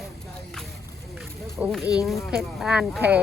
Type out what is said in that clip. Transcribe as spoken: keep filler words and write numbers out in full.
อุ๋งอิ๋งเพชรบ้านแพ